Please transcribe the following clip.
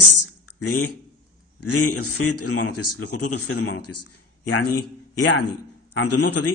S لايه؟ للفيض المغناطيسي، لخطوط الفيض المغناطيسي. يعني إيه؟ يعني عند النقطة دي.